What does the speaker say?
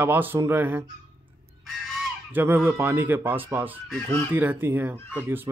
आवाज़ सुन रहे हैं, जमे हुए पानी के पास पास ये घूमती रहती हैं, कभी उसमें।